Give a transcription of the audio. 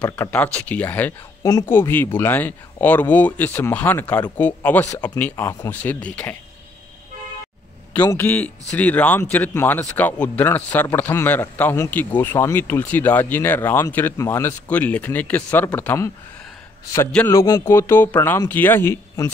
पर कटाक्ष किया है, उनको भी बुलाएं और वो इस महान कार्य को अवश्य अपनी आंखों से देखें। क्योंकि श्री रामचरितमानस का उद्धरण सर्वप्रथम मैं रखता हूं कि गोस्वामी तुलसीदास जी ने रामचरितमानस को लिखने के सर्वप्रथम सज्जन लोगों को तो प्रणाम किया ही, उनसे।